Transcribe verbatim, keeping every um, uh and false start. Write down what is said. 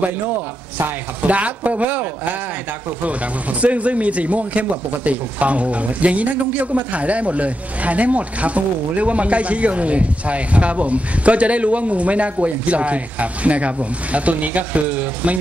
Albino ใช่ครับ Dark purple ใช่ dark purple dark purple ซึ่งซึ่งมีสีม่วงเข้มกว่าปกติ ถูกต้อง โอ้โห ครับ อย่างนี้นักท่องเที่ยวก็มาถ่ายได้หมดเลย ถ่ายได้หมดครับ โอ้โหเรียกว่ามาใกล้ชิดกับงู ใช่ครับ ครับผมก็จะได้รู้ว่างูไม่น่ากลัวอย่างที่เราคิด ใช่ครับ นะครับผม แล้วตัวนี้ก็คือไม่